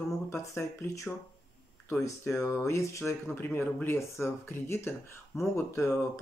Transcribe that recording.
Могут подставить плечо. То есть, если человек, например, влез в кредиты, могут